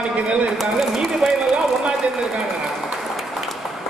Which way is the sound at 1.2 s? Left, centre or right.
Right.